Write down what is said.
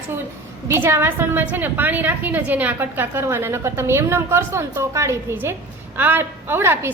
બીજા વાસણમાં છે ને પાણી રાખીને જ એને આ કટકા કરવાના, નકર તમે એમનેમ કરશો ને તો કાળી થઈ જાય. આ અવળા પીસ.